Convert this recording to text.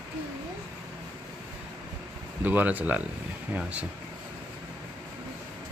दोबारा चला लेंगे यहाँ से।